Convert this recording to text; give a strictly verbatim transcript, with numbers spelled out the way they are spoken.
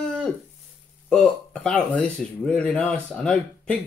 But apparently this is really nice. I know pig.